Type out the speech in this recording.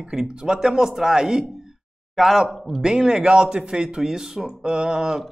Cripto. Vou até mostrar aí. Cara, bem legal ter feito isso.